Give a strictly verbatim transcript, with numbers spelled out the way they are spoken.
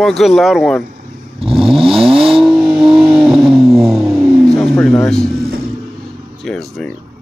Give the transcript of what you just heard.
One good loud one. Sounds pretty nice. What do you guys think?